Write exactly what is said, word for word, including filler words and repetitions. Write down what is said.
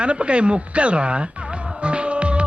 అనపకాయ ముక్కలరా.